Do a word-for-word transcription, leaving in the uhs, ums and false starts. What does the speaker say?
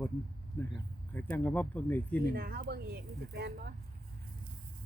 นะครับก็จังกันว่าเบิ่งอีกที่หนึ่ง นี่นะเฮาเบิ่งอีกมันสิแปลนบ่